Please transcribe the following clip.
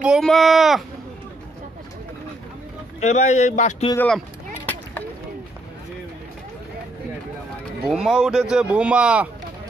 বোমা। এ ভাই এই বাস থুয়ে গেলাম। বোমা উঠেছে, বোমা।